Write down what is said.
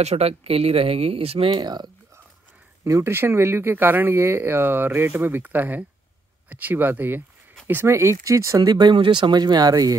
छोटा केली रहेगी। इसमें न्यूट्रिशन वैल्यू के कारण ये रेट में बिकता है, अच्छी बात है ये। इसमें एक चीज़ संदीप भाई मुझे समझ में आ रही है।